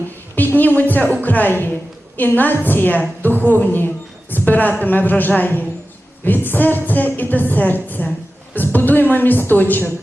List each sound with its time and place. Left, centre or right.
0.3 s a woman's voice: left